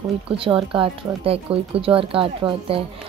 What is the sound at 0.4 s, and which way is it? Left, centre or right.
Speech, right.